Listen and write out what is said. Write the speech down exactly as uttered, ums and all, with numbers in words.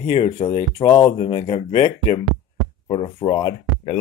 Here, so they trialed him and convicted him for the fraud. The